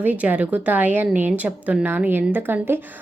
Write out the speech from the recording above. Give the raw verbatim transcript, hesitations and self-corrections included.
జరుగుతాయి అని నేను చెప్తున్నాను. ఎందుకంటే.